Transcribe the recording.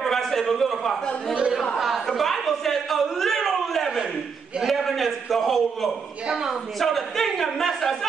Everybody say the little pot. The little pot. The Bible says a little leaven leaveneth the whole loaf. Come on, So the thing that messes us